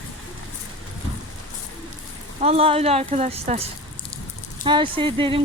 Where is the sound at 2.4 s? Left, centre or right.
Centre.